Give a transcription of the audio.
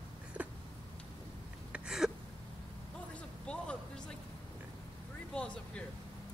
Oh, there's a ball up. There's like 3 balls up here.